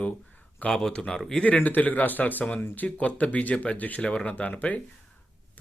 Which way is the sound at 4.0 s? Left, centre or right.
Centre.